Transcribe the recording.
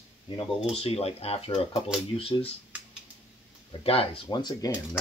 You know, but we'll see like after a couple of uses. But guys, once again,